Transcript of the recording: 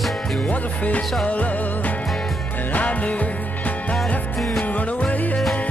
It was a face I loved, and I knew I'd have to run away.